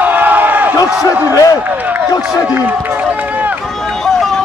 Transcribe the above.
Gewch Shredin, re! Gewch Shredin!